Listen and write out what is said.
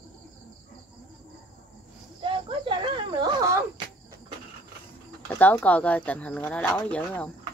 Có cho nó ăn nữa không? Tối coi coi tình hình của nó đói dữ không.